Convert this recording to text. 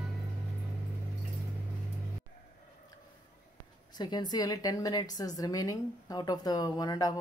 So you can see only 10 minutes is remaining out of the 1.5